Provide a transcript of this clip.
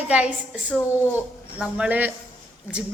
Guys, so നമ്മൾ ജിമ്മിൽ.